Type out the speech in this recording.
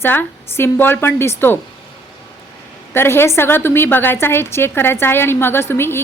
Symbol पण दिसतो. तर हे सगळं तुम्ही बघायचं आहे, चेक करायचं आहे आणि मगच तुम्ही ई.